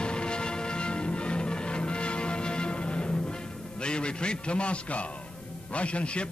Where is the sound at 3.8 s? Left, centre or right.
Left.